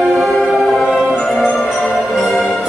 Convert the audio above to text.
(no speech)